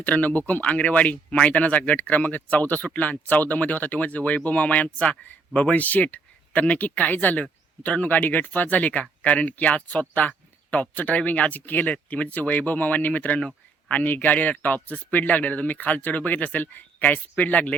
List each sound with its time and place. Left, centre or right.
0.0 s speech: left